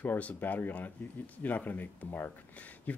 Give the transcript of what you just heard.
2 hours of battery on it, you're not going to make the mark. You've